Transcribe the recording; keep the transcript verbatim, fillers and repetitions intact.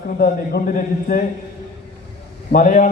സംസ്കൃത നിഘണ്ടു രചിച്ച് മലയാള.